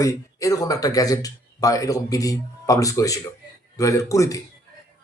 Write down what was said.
এরকম একটা গ্যাজেট বা এরকম বিধি পাবলিশ করেছিল 2020-তে।